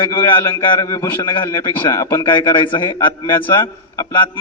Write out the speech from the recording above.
वेगवेगळे अलंकार विभूषण घालण्यापेक्षा आपण काय करायचं आहे, आत्म्याचा आपला आत्मा.